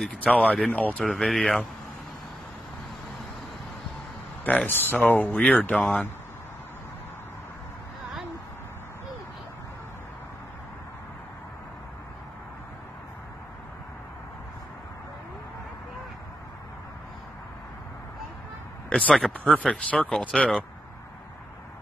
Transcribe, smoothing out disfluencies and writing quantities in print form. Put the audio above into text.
You can tell I didn't alter the video. That is so weird, Dawn. It's like a perfect circle, too.